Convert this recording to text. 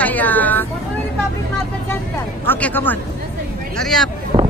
Yeah. Public Market Center. Okay, come on. Hurry up.